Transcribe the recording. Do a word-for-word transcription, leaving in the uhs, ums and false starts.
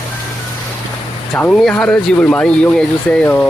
장미 하르집을 많이 이용해 주세요.